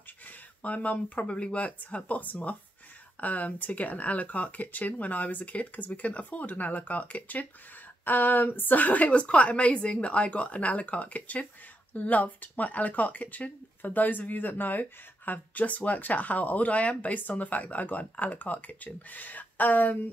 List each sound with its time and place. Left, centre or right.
0.6 s a woman's voice: left